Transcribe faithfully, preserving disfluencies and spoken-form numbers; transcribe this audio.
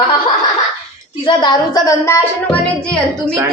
तिचा दारूचा धंदा असेल ना गणेशजी, आणि तुम्ही.